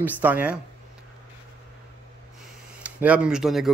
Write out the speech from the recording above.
Stanie. No ja bym już do niego